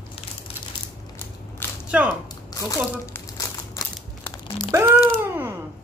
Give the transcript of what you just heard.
Show them. Go closer. Boom!